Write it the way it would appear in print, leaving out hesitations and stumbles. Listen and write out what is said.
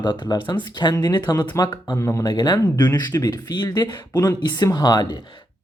Hatırlarsanız kendini tanıtmak anlamına gelen dönüşlü bir fiildi. Bunun isim hali.